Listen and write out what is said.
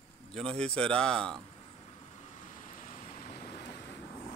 Yo no sé si será.